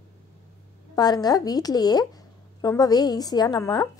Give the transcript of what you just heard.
பாருங்கள், வீட்லேயே ரொம்பவே ஈஸியாக நம்ம